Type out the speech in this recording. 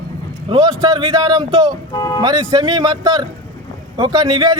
Roster విధానంతో మరి షమీమ్ అత్తర్ ఒక నివేదిక.